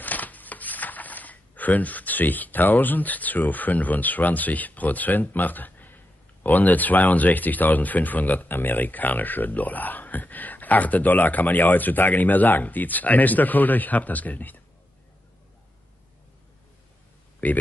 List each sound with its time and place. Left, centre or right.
0.0 s speech: left
17.4 s speech: left